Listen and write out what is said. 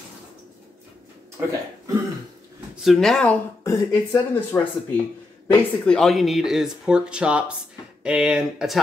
Okay. So now, it said in this recipe, basically all you need is pork chops and